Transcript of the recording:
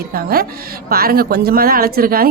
இருக்காங்க. பாருங்கள், கொஞ்சமாக தான் அழைச்சிருக்காங்க.